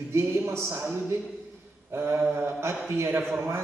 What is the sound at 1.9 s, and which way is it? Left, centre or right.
A man's voice, right.